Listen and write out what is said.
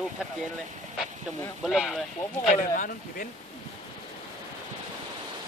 รูปชัดเจนเลย จมูกเบิ่มเลย หัวโผล่เลย มานุ่นพี่เบน